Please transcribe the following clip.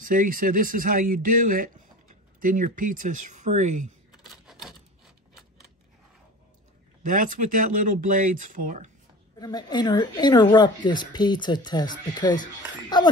See, so this is how you do it. Then your pizza's free. That's what that little blade's for. I'm going to interrupt this pizza test because I want